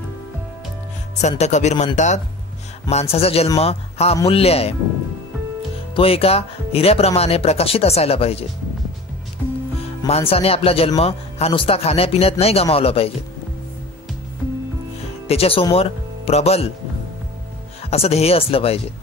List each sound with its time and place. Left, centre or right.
1.2 s a man's voice: left
5.9 s a man's voice: left
10.0 s a man's voice: left
15.2 s speech: left
17.8 s a man's voice: left